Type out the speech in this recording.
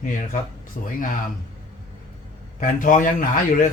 นี่นะครับ สวยงาม แผ่นทองยังหนาอยู่เลย